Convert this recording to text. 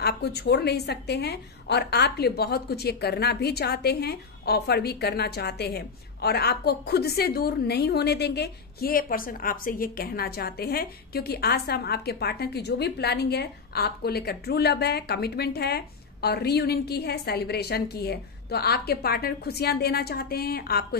आपको छोड़ नहीं सकते हैं और आपके लिए बहुत कुछ ये करना भी चाहते हैं, ऑफर भी करना चाहते हैं और आपको खुद से दूर नहीं होने देंगे। ये पर्सन आपसे ये कहना चाहते हैं, क्योंकि आज शाम आपके पार्टनर की जो भी प्लानिंग है आपको लेकर ट्रू लव है, कमिटमेंट है और रीयूनियन की है, सेलिब्रेशन की है। तो आपके पार्टनर खुशियां देना चाहते हैं, आपको।